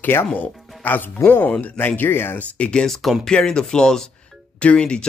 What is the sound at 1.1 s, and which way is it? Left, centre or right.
Speech, left.